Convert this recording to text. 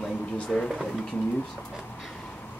Languages there that you can use.